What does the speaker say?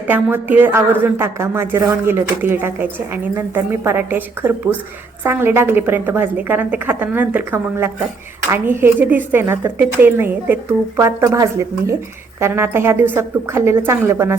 त्यामुळे तीळ आवर्जून टाका. माझे राहून गेले होते तीळ टाकायचे. आणि नंतर मी पराठे असे खरपूस चांगले डागलेपर्यंत भाजले, कारण ते खाताना नंतर खमंग लागतात. आणि हे जे दिसतंय ना, तर ते तेल नाही आहे, ते तुपात भाजलेत मी हे, कारण आता ह्या दिवसात तूप खाल्लेलं चांगलं पण.